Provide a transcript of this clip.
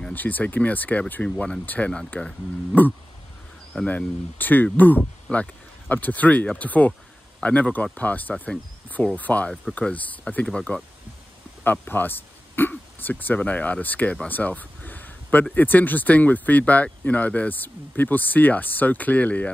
And she'd say, give me a scare between 1 and 10. I'd go, boo. And then 2, boo, like up to 3, up to 4. I never got past, I think, 4 or 5, because I think if I got up past 6, 7, 8, I'd have scared myself. But it's interesting with feedback, you know, there's people see us so clearly.